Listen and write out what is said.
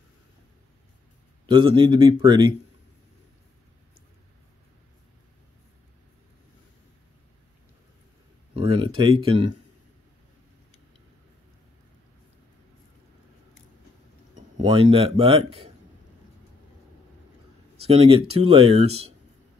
Doesn't need to be pretty. We're going to take and wind that back. It's going to get two layers.